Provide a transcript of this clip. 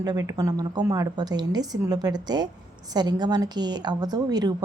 పెట్టుకున్నాం అనుకో మాడిపోతాయండి. సిమ్లో పెడితే సరిగ్గా మనకి అవ్వదు, విరిగిపోతాయి.